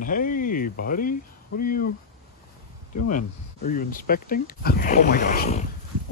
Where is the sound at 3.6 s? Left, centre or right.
Left.